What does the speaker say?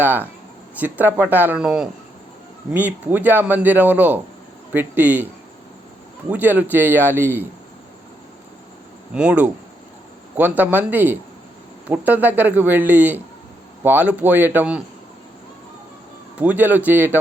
చిత్రపటాలను మీ పూజా మందిరంలో పెట్టి పూజలు చేయాలి. 3. కొంతమంది పుట్ట దగ్గరకు వెళ్ళి పాలు పోయటం, పూజలు చేయటం.